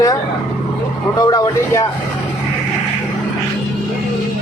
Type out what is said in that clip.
ફોટોવડા વટી ગયા.